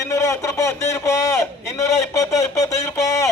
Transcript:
210 ರೂಪಾಯಿ, 15 ರೂಪಾಯಿ, 220, 25 ರೂಪಾಯಿ.